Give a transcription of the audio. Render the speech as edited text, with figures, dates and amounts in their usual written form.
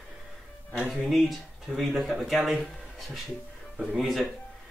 And if you need to re-look at the galley, especially with the music,